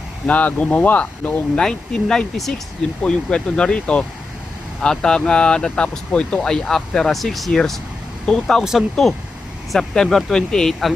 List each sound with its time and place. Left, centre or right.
0.3 s speech: left
1.5 s speech: centre